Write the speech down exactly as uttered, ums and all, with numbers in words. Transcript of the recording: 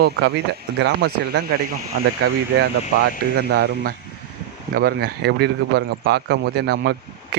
கவிதை கிராம சைடு தான் கிடைக்கும். அந்த கவிதை, அந்த பாட்டு, அந்த அருமை. இங்கே பாருங்கள் எப்படி இருக்குது பாருங்கள். பார்க்கும் போதே நமக்கே.